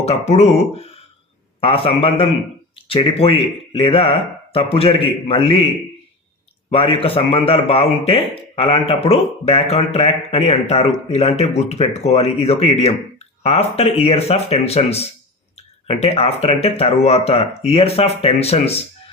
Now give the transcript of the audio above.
ఒకప్పుడు ఆ సంబంధం చెడిపోయి లేదా తప్పు జరిగి మళ్ళీ వారి యొక్క సంబంధాలు బాగుంటే అలాంటప్పుడు back on track అని అంటారు. ఇలాంటివి గుర్తుపెట్టుకోవాలి. ఇది ఒక idiom. After years of tensions అంటే ఆఫ్టర్ అంటే తరువాత, years of tensions.